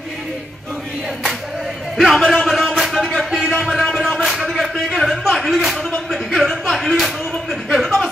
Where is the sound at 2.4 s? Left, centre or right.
Centre.